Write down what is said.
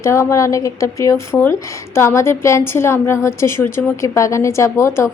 এটাও আমার অনেক একটা প্রিয় ফুল। তো আমাদের প্ল্যান ছিল আমরা হচ্ছে সূর্যমুখী বাগানে যাব। তো।